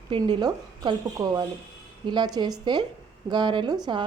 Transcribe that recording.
పిండిలో కలుపుకోవాలి. ఇలా చేస్తే గారెలు చాలా.